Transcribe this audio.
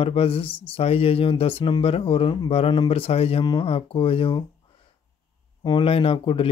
हमारे पास साइज है जो 10 नंबर और 12 नंबर साइज हम आपको जो ऑनलाइन आपको।